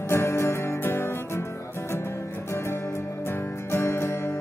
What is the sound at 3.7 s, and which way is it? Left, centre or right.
Music, left.